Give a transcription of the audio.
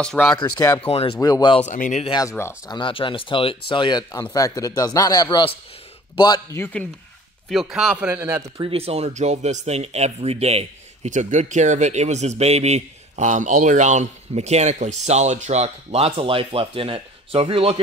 Rockers, cab corners, wheel wells. I mean, it has rust. I'm not trying to sell you on the fact that it does not have rust, but you can feel confident in that the previous owner drove this thing every day. He took good care of it. It was his baby, all the way around, mechanically solid truck, lots of life left in it. So if you're looking